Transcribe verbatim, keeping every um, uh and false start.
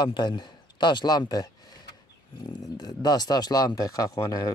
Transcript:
Lampen, Taschenlampe, das Taschenlampe, kako one.